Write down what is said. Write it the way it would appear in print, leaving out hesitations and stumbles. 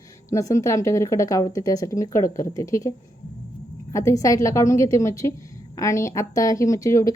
नसेल तर आमच्या घरी कडक आवडते, त्यासाठी मी कडक करते. ठीक आहे, आता ही साईडला काढून घेते मच्छी. आणि आत्ता ही मच्छी जेवढी